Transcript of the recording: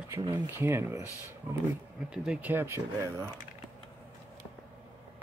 Captured on canvas. What did they capture there, though?